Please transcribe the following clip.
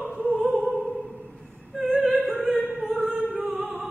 Il crin.